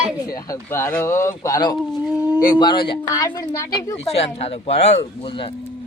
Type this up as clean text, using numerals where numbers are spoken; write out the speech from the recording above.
ઉભારો, ઉભારો, એ ઉભારો જા. આર નાટક શું કરે? ઈચ્છા એમ થાતો, ઉભારો, બોલ ના.